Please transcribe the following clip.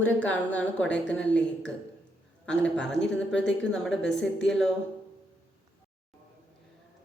ദൂരെ കാണുന്നതാണ് കൊടൈക്കനാൽ ലേക്ക്. അങ്ങനെ പറഞ്ഞിരുന്നപ്പോഴത്തേക്കും നമ്മുടെ ബസ് എത്തിയല്ലോ.